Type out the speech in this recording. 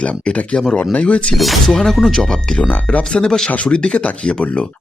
এটা কি আমার অন্যায় হয়েছিল? সোহানা কোনো জবাব দিল না। রাফসান এবার শাশুড়ির দিকে তাকিয়ে বলল,